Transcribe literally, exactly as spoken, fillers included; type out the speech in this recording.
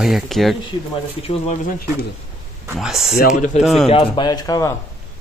Olha aqui. Mexido, mas aqui tinha os móveis antigos, ó. Nossa, e é onde eu falei pra você que é as baias de cavalo.